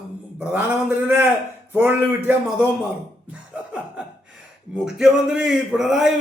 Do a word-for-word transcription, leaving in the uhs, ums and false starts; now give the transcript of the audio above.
പ്രധാനമന്ത്രിയുടെ ഫോണിൽ കിട്ടിയാൽ മതവും മാറും. മുഖ്യമന്ത്രി പിണറായി.